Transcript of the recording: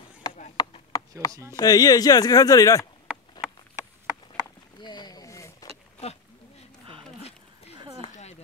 休息一下。哎，耶一下，这个看这里来。耶。奇怪的。